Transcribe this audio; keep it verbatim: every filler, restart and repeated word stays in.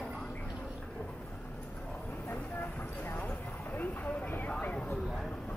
請緊握扶手。Please hold the handrail.